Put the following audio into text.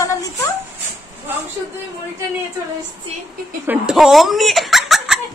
বানালি তো? ধ্বংস তুই মুড়িটা নিয়ে চলে এসেছি। ঢম নিয়ে।